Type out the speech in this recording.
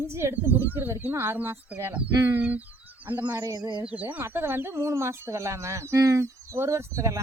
இஞ்சி எடுத்து முடிக்கிற வரைக்குமே 6 மாசத்து வேலை. அந்த மாதிரி இது இருக்குது. மத்தது வந்து 3 மாசத்து வெள்ளாம, ஒரு வருஷத்து வெள்ளாம.